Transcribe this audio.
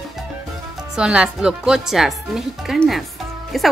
Son las locochas mexicanas.